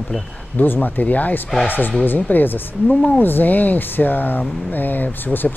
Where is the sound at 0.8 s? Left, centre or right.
Left.